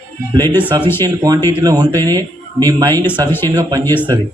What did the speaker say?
Blood sufficient క్వాంటిటీలో ఉంటేనే మీ mind సఫిషియెంట్గా పనిచేస్తుంది.